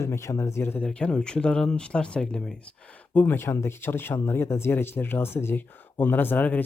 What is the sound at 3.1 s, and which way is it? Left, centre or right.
Speech, left.